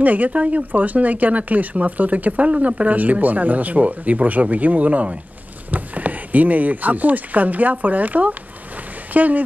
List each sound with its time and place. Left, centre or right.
0.0 s speech: right